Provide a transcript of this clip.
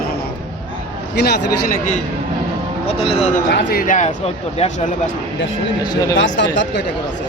কিনা আছে বেশি নাকি? কত হলে দেওয়া যাবে? 70, 150 হলে। 150 হলে। দাঁত কয়টা করে আছে?